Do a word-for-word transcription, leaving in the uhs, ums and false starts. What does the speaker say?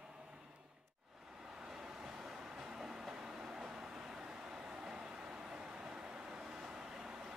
(no speech)